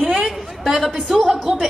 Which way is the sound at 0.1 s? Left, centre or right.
Centre.